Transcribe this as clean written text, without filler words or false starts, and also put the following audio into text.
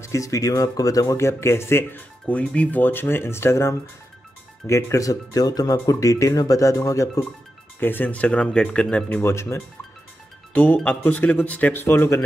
आज की इस वीडियो में आपको बताऊंगा कि आप कैसे कोई भी वॉच में इंस्टाग्राम गेट कर सकते हो। तो मैं आपको डिटेल में बता दूंगा कि आपको कैसे इंस्टाग्राम गेट करना है अपनी वॉच में। तो आपको उसके लिए कुछ स्टेप्स फॉलो करने।